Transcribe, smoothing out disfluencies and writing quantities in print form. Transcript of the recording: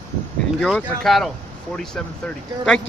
And yours? Mercado, 4730. Thank